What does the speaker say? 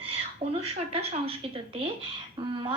অনুস্বরটা সংস্কৃততে।